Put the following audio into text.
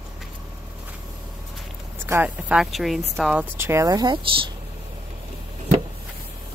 It's got a factory installed trailer hitch.